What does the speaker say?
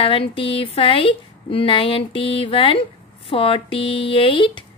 75, 91, 48.